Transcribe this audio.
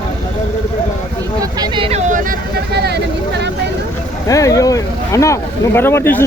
అన్న, నువ్వు బరాబర్ తీసి.